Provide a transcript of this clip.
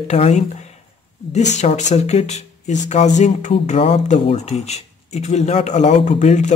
Time this short circuit is causing to drop the voltage. It will not allow to build the